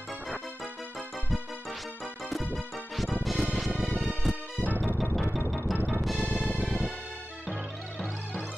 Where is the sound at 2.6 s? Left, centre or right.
Centre.